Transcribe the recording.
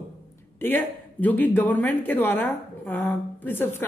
ठीक है, जो कि गवर्नमेंट के द्वारा प्री।